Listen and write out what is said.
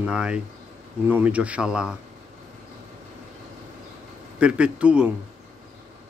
Em nome de Oxalá, perpetuam.